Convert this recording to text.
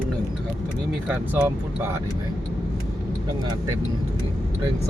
1ครับตรงนี้มีการซ่อมฟุตบาทเห็นไหม พนักงานเต็มตรงนี้เร่ง